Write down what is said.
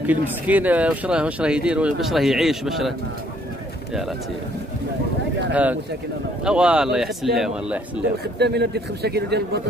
كاين المسكين واش راه يدير، باش راه يعيش، باش راه يا لطيف. الله يحسن لهم، الله يحسن لهم. الخدام الا ديت 5 كيلو ديال البطاطا.